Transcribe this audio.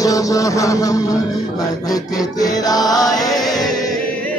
जो मोहम्मद के तेराए।